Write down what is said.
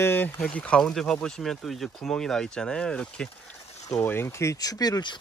여기 가운데 봐보시면 또 이제 구멍이 나 있잖아요. 이렇게 또 NK 추비를.